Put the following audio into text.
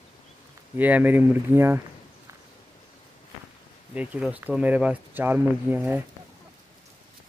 ये है मेरी मुर्गियाँ। देखिए दोस्तों, मेरे पास 4 मुर्गियाँ हैं।